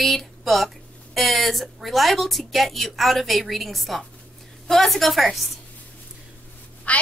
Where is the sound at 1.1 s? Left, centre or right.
Centre.